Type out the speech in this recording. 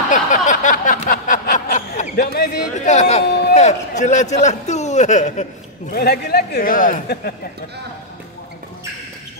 Dah main situ. Celah-celah tu. Main laga-laga kawan.